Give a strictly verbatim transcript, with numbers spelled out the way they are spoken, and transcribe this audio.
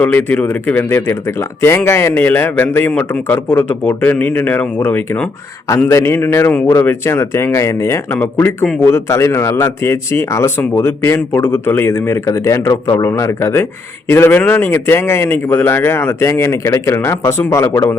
தொல்லை தீர்வதற்கு வெந்தயத்தை எடுத்துக்கலாம். தேங்காய் எண்ணெயில் வெந்தயம் மற்றும் கற்பூரத்தை போட்டு நீண்ட நேரம் ஊற வைக்கணும். அந்த நீண்ட நேரம் ஊற வச்சு அந்த தேங்காய் எண்ணெயை நம்ம குளிக்கும் போது தலையில் நல்லா தேய்ச்சி அலசும் போது பேன் பொடுகு தொல்லை எதுவுமே இருக்காது, டேண்ட்ரஃப் ப்ராப்ளம்லாம் இருக்காது. இதில் வேணும்னா நீங்கள் தேங்காய் எண்ணெய்க்கு பதிலாக அந்த தேங்காய் எண்ணெய் கிடைக்கலன்னா பசும்பாலை கூட வந்து.